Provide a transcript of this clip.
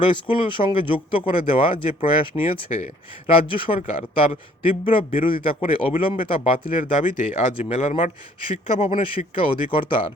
স্কুলের সঙ্গে যুক্ত করে দেওয়া যে প্রয়াস নিয়েছে রাজ্য সরকার, তার তীব্র বিরোধিতা করে অবিলম্বে তা বাতিলের দাবিতে আজ মেলারমাঠ শিক্ষা ভবনের শিক্ষা অধিকর্তার।